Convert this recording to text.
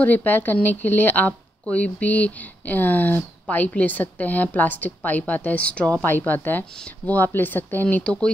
Repair करने के लिए आप कोई भी पाइप ले सकते हैं, प्लास्टिक पाइप आता है, स्ट्रॉ पाइप आता है, वो आप ले सकते हैं। नहीं तो कोई।